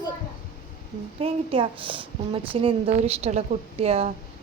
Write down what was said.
പേൻ കിട്ടിയാ? ഉമ്മച്ചിന് എന്തോ ഒരു ഇഷ്ടമുള്ള കുട്ടിയാ.